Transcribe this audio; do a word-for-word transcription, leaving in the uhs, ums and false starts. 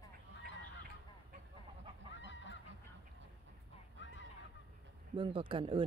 เบิ่งประกันเอิ้น